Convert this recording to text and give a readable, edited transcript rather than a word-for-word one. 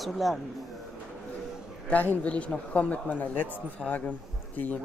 Zu lernen. Dahin will ich noch kommen mit meiner letzten Frage, die